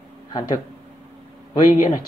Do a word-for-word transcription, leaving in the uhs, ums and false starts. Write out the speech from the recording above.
Hàn thực với ý nghĩa là.